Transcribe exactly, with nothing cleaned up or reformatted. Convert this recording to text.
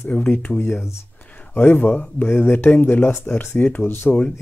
Every two years. However, by the time the last R C eight was sold,